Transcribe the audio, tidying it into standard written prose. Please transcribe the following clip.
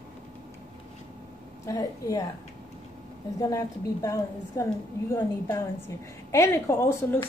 Yeah. It's gonna have to be balanced. You're gonna need balance here. And it could also look